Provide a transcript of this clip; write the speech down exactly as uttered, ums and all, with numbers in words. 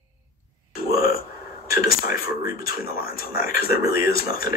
To, uh, to decipher, read between the lines on that, because there really is nothing.